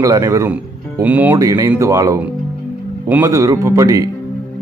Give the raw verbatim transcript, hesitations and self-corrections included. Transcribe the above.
அனைவரும் உம்மோடு இணைந்து வாழவும் உமது விருப்பப்படி.